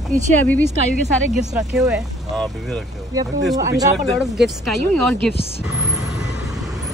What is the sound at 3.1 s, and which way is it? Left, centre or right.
Speech, centre.